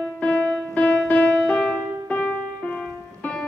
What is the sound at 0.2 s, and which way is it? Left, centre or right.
Music, centre.